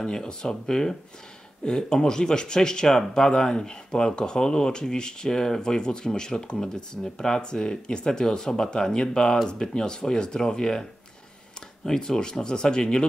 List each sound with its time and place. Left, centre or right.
0.0 s speech: centre